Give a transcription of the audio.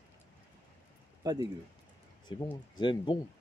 Pas dégueu. C'est bon, hein. C'est même bon.